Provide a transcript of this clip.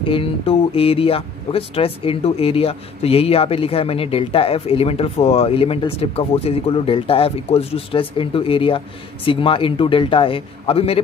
Into area, okay, stress into area. तो यही यहाँ पे लिखा है मैंने, delta F elemental strip का force is equal to delta F equals to stress into area, sigma into delta A. अभी मेरे